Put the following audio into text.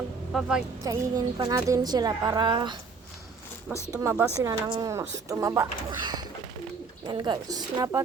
Papakainin pa natin sila para mas tumaba sila ng mas tumaba. Yan guys.